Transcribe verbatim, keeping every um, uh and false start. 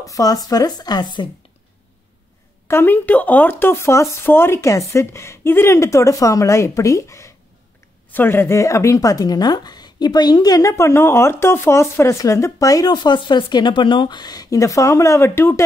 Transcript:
Phosphorus acid. Coming to orthophosphoric acid, இது ரெண்டுத்தோட formula எப்படி சொல்கிறது அப்படின்னு பார்த்தீங்கன்னா, இப்போ இங்கே என்ன பண்ணோம்? ஆர்த்தோஃபாஸ்பரஸ்லேருந்து பைரோஃபாஸ்பரஸ்க்கு என்ன பண்ணோம்? இந்த ஃபார்முலாவை டூ.